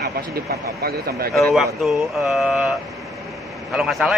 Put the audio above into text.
Apa sih di part apa gitu sampai akhirnya waktu kalau nggak salah.